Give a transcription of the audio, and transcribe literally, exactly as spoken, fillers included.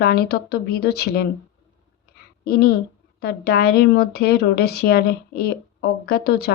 প্রাণীতত্ত্ববিদও ছিলেন। ইনি তার ডায়েরির মধ্যে রোডেশিয়ার এই অজ্ঞাত।